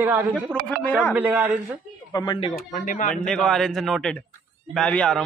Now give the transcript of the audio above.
Proof है मेरा। कब मिलेगा आर्यन से? मंडे को। मंडे को आर्यन से नोटेड। मैं भी आ रहा हूँ।